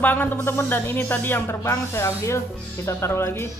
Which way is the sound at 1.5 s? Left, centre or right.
Left.